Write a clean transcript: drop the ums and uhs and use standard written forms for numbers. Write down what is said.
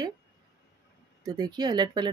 तो देखिए अलट पलट।